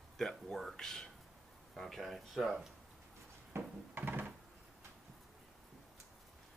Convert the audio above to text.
That works. Okay, so.